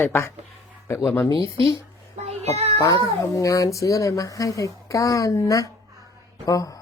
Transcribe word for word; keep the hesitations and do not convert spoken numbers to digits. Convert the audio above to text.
ไป ไปอวดมามีสิ ป๊าป๊าทำงานซื้ออะไรมาให้ไทก้านะ โอ้